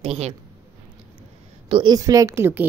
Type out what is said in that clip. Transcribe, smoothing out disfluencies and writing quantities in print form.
हैं। तो इस फ्लैट की लोकेशन।